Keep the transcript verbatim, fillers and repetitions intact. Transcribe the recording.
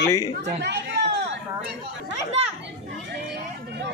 Li.